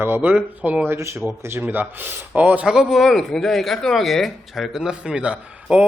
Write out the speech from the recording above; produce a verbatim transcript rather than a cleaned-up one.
작업을 선호해 주시고 계십니다. 어, 작업은 굉장히 깔끔하게 잘 끝났습니다. 어,